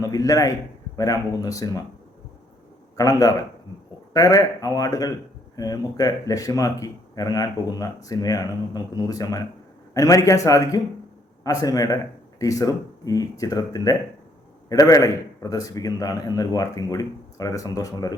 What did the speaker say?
വില്ലനായി വരാൻ പോകുന്ന സിനിമ കളങ്കാവൽ. ഒട്ടേറെ അവാർഡുകൾ ഒക്കെ ലക്ഷ്യമാക്കി ഇറങ്ങാൻ പോകുന്ന സിനിമയാണെന്ന് നമുക്ക് 100% അനുമാനിക്കാൻ സാധിക്കും. ആ സിനിമയുടെ ടീസറും ഈ ചിത്രത്തിന്റെ ഇടവേളയിൽ പ്രദർശിപ്പിക്കുന്നതാണ് എന്നൊരു വാർത്തയും കൂടി വളരെ സന്തോഷമുള്ളൊരു.